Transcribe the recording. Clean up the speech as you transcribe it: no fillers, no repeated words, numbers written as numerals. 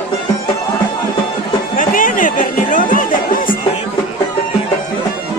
Va bene, per Nilo, basta.